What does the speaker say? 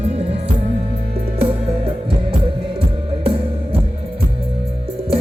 จบแบบเท่ๆไปแบบ